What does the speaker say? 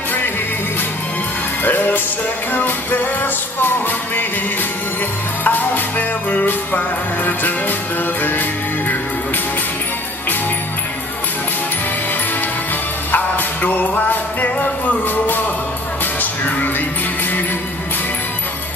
A second best for me. I'll never find another you. I know I never want to leave you.